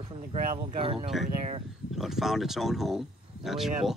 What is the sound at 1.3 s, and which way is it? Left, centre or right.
Speech, right.